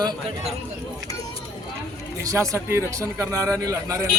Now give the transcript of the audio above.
देशासाठी रक्षण करणाऱ्या आणि लढणाऱ्यांना.